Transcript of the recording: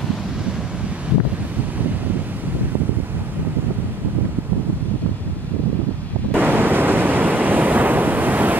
(no speech)